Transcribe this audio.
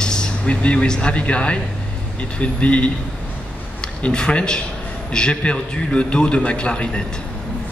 Will be with Avigail. It will be in French. J'ai perdu le dos de ma clarinette.